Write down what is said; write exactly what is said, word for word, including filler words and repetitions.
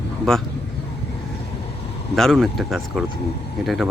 বাহ, দারুণ একটা কাজ করো তুমি, এটা একটা।